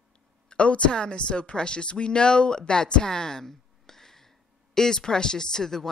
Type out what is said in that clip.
Oh, time is so precious. We know that time is precious to the